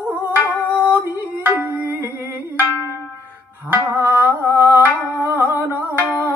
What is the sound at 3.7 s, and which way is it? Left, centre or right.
Music, right.